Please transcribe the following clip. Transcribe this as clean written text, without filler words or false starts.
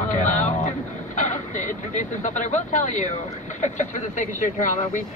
Allow himself to introduce himself, but I will tell you, just for the sake of sheer drama, we